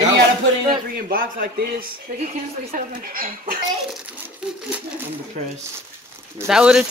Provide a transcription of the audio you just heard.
You got to put it in a freaking box like this. Look at Kinsley's helping. I'm depressed. That would have.